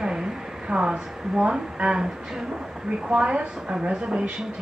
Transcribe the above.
Train, cars 1 and 2, requires a reservation.